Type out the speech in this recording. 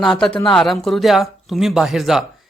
आता त्यांना आराम करू द्या, तुम्ही बाहेर जा.